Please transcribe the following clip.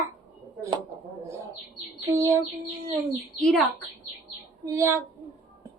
Iraq. Iraq.